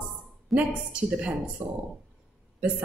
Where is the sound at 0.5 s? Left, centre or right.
Centre.